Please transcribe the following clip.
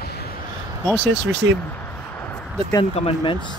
Moses received the Ten Commandments.